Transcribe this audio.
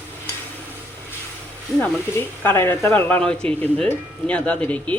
ഇനി നമ്മൾക്കിത് കടയിലത്തെ വെള്ളമാണ് ഒഴിച്ചിരിക്കുന്നത്. ഇനി അത് അതിലേക്ക്.